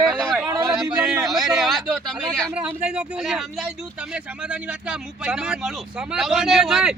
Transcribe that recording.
હવે રહેવા દો તમે લ્યા. કેમેરા સમજાઈ દો કે અલે સમજાઈ દઉં, તમે સમાધાનની વાત કરો, હું પૈસા તમને મળું. સમાધાન નહીં થાય.